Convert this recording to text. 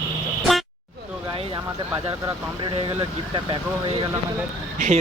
তো গাইজ, আমাদের বাজার করা কমপ্লিট হয়ে গেল, গিফটটা প্যাকও হয়ে গেল আমাদের।